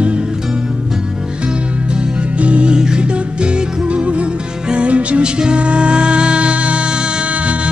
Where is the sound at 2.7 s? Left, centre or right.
Right.